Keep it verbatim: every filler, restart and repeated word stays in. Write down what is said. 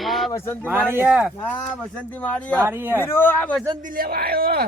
આ બસંતી મારી હે. હા, બસંતી મારી હે. મારી હે. વીરુ, આ બસંતી લેવા આવ્યો.